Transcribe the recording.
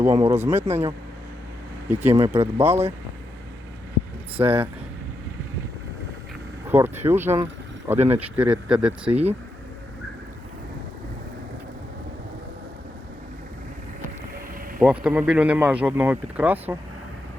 Новому розмитненню, який ми придбали. Це Ford Fusion 1.4 TDCi. По автомобілю нема жодного підкрасу.